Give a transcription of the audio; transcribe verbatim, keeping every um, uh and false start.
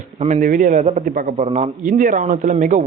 நம்ம இந்த வீடியோவில் எதை பற்றி பார்க்க போகிறோம்னா, இந்திய ராணுவத்தில் மிக